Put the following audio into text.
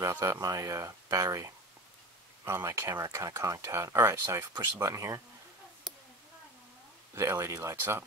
About that, my battery on my camera kind of conked out. Alright, so if I push the button here, the LED lights up.